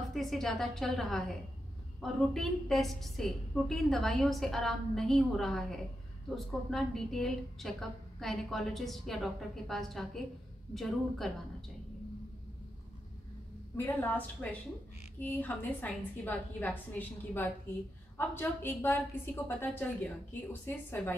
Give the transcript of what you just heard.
हफ्ते से ज़्यादा चल रहा है और रूटीन टेस्ट से, रूटीन दवाइयों से आराम नहीं हो रहा है, तो उसको अपना detailed checkup gynaecologist या डॉक्टर के पास जाके ज़रूर करवाना चाहिए। मेरा लास्ट क्वेश्चन कि हमने साइंस की बात की, वैक्सीनेशन की बात की, अब जब एक बार किसी को पता चल गया कि उसे सर्वाइकल